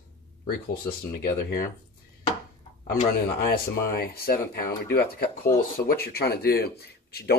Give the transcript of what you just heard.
Recoil system together here. I'm running an ISMI 7-pound. We do have to cut coils, so what you're trying to do, what you don't